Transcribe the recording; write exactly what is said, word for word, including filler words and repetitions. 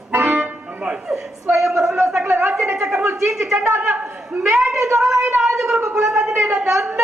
స్వయంవరంలో సకల రాజ్య చక్రములు చీల్చి చెండాడిన మేటి దొరలైన ఐదుగురుకు కులసతినైన నన్ను.